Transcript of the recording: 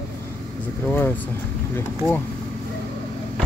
Закрываются легко.